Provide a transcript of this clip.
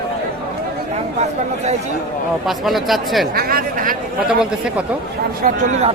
দাম 55 চাইছি। ও, 55 চাচ্ছেন। কত বলতেছে? কত? 47.5।